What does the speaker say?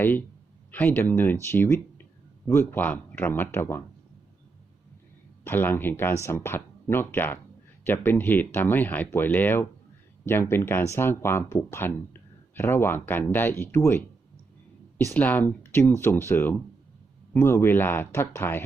ให้ดำเนินชีวิตด้วยความระมัดระวัง พลังแห่งการสัมผัสนอกจากจะเป็นเหตุทำให้หายป่วยแล้ว ยังเป็นการสร้างความผูกพันระหว่างกันได้อีกด้วย อิสลามจึงส่งเสริมเมื่อเวลาทักทาย